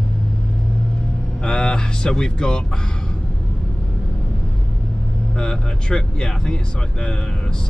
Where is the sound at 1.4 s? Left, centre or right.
Left.